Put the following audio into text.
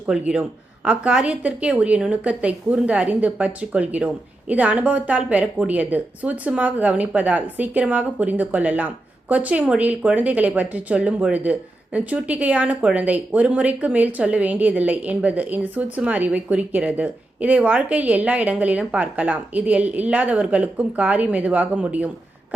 கொள்கிறோம். அக்காரியத்திற்கே உரிய நுணுக்கத்தை கூர்ந்து அறிந்து பற்றி கொள்கிறோம். இது அனுபவத்தால் பெறக்கூடியது. சூட்சுமாக கவனிப்பதால் சீக்கிரமாக புரிந்து கொள்ளலாம். கொச்சை மொழியில் குழந்தைகளை பற்றி சொல்லும் பொழுது சூட்டிகையான குழந்தை, ஒரு முறைக்கு மேல் சொல்ல வேண்டியதில்லை என்பது இந்த சூட்சும அறிவை குறிக்கிறது. இதை வாழ்க்கையில் எல்லா இடங்களிலும் பார்க்கலாம். இது இல்லாதவர்களுக்கும் காரியம் மெதுவாக முடியும்.